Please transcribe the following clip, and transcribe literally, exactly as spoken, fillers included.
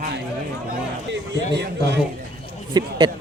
สิบเอ็ดต่อหก สิบเอ็ด